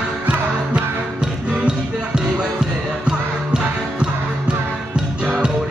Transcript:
Croque-Man, l'univers des Water. Croque-Man, Croque-Man, Kao.